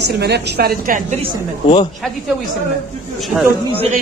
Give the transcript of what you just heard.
Iselman, aqqac Farid qa ɛedder iselman. Wah. Cḥal di tawi iselman? Cḥal? Tawi mizi.